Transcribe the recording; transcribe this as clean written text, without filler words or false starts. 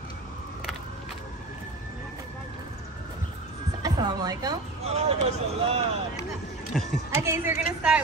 Assalamu alaikum. Okay, so we're gonna start.